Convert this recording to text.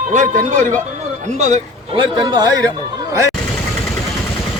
950 രൂപ, 50, 950, 1000.